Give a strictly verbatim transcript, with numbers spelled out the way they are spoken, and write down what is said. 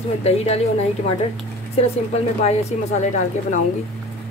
इसमें दही डाली और ना ही टमाटर, सिर्फ सिंपल मैं पाए ऐसी मसाले डाल के बनाऊँगी।